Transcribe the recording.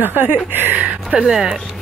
Right? But look.